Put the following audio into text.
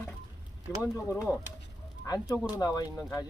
기본적으로 안쪽으로 나와 있는 가지.